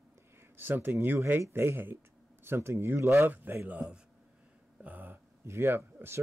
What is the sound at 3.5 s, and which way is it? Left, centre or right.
Speech, right.